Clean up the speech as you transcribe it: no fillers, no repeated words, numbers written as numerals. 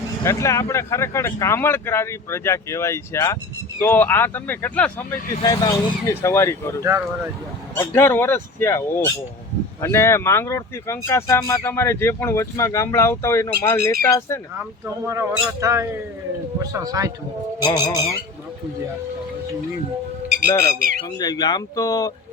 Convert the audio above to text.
એટલે આપણે ખરેખર કામણકારી પ્રજા કહેવાય છે આ. તો આ તમે કેટલા સમયથી સાહેબ આ ઊંટની સવારી કરો છો? 18 વર્ષ થયા. 18 વર્ષ થયા, ઓહો. અને માંગરોળથી કંકાસામાં તમારે જે પણ વચમાં ગામડા આવતા હોય એનો માલ લેતા હશે ને? આમ તો અમારા વર્ષ થાય 50-60 વર્ષ. હા હા હા બાપુજી આપતા, પછી નહીં. બરાબર, સમજાઈ ગયું. આમ તો.